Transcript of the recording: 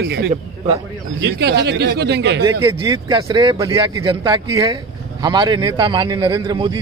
जीत का श्रेय किसको देंगे? देखिए, जीत का श्रेय बलिया की जनता की है। हमारे नेता माननीय नरेंद्र मोदी।